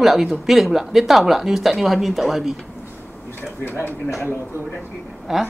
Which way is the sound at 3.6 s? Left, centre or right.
Left.